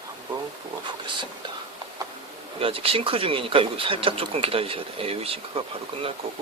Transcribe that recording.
한번 뽑아보겠습니다. 이게 아직 싱크 중이니까 이거 살짝 조금 기다리셔야 돼요. 예, 여기 싱크가 바로 끝날 거고.